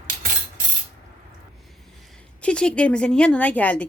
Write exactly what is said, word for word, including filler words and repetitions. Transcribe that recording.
Çiçeklerimizin yanına geldik.